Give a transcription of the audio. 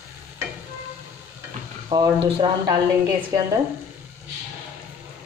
और दूसरा हम डाल लेंगे इसके अंदर।